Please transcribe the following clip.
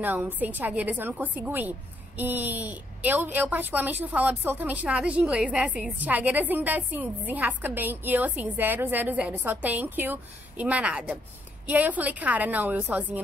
Não, sem Tiagueiras eu não consigo ir. E eu particularmente não falo absolutamente nada de inglês, né? Assim, Tiagueiras ainda, assim, desenrasca bem. E eu, assim, 0, 0, 0. Só thank you e mais nada. E aí eu falei: "Cara, não, eu sozinha.